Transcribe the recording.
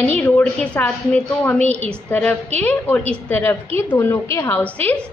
यानी रोड के साथ में तो हमें इस तरफ के और इस तरफ के दोनों के हाउसेस।